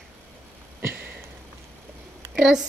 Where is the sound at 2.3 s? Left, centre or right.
Centre.